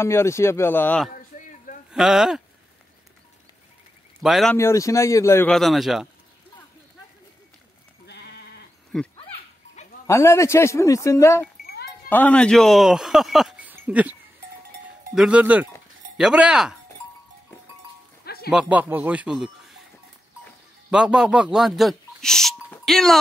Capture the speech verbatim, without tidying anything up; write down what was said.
Yarışı yapıyorlar ha. He? Bayram yarışına girdiler yukarıdan aşağı. Hani nerede çeşmenin üstünde? Anacı. Dur. Dur dur dur. Ya buraya. Bak bak bak, hoş bulduk. Bak bak bak lan. Şşt, in lan.